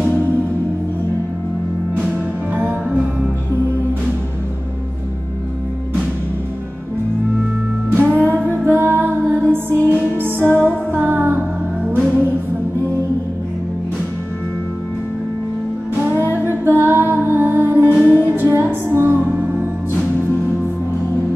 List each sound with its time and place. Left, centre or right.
2.5 s music: right
7.9 s music: right
16.0 s music: right